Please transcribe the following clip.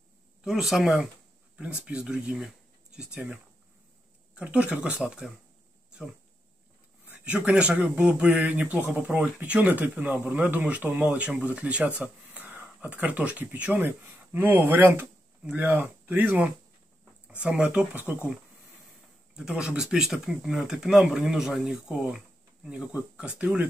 То же самое, в принципе, и с другими частями. Картошка только сладкая. Все. Еще, конечно, было бы неплохо попробовать печеный топинамбур, но я думаю, что он мало чем будет отличаться от картошки печеной. Но вариант для туризма самое топ, поскольку для того, чтобы испечь топинамбур, не нужно никакой кастрюли.